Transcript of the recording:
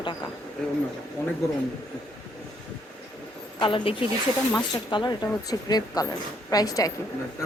টাকা। এই ওড়নাটা অনেক বড় ওড়না। কালার দেখিয়ে দিচ্ছি, এটা মাস্টার্ড কালার, এটা হচ্ছে গ্রেপ কালার, প্রাইসটা একই। না।